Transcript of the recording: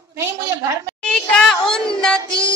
नहीं, मुझे घर में का उन्नति।